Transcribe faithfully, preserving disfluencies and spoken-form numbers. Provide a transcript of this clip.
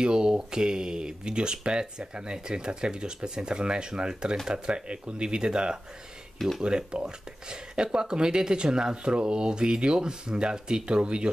Che Video Spezia, canale trentatré, Video Spezia International trentatré, e condivide da U Report. E qua, come vedete, c'è un altro video dal titolo Video.